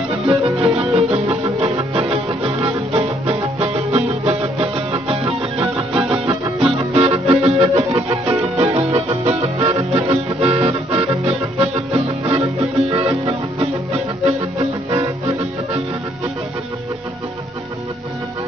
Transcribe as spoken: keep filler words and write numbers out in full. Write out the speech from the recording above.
(no speech)